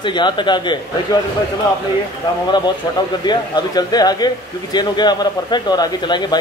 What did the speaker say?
से यहाँ तक आ गए। Thank you Adil भाई, चलो आपने ये काम हमारा बहुत सॉर्ट आउट कर दिया। अभी चलते हैं आगे, क्योंकि चेन हो गया हमारा परफेक्ट और आगे चलाएंगे बाइक।